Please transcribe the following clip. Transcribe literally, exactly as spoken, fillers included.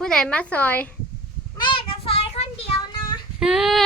ผู้ใดมาซอย แม่กับซอยคนเดียวเนาะ